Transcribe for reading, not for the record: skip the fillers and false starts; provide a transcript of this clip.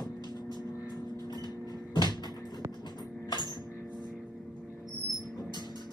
(no speech)